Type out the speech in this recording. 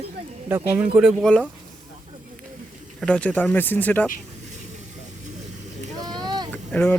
এটা কমেন্ট করে বলো। এটা হচ্ছে তার machine set up. এটা।